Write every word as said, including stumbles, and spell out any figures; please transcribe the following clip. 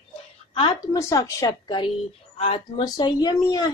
आत्मसाक्षात्कारी, आत्मसंयमी.